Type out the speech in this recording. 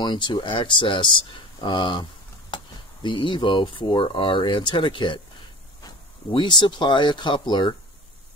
Going to access the Evo for our antenna kit. We supply a coupler.